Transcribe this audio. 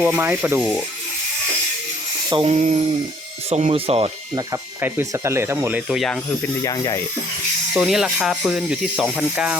ตัวไม้ประดู่ ทรงมือสอดนะครับไกปืนสแตนเลสทั้งหมดเลยตัวยางคือเป็นยางใหญ่ ตัวนี้ราคาปืนอยู่ที่2,900